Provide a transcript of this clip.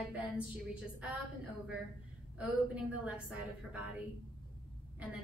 Bends, she reaches up and over, opening the left side of her body. And then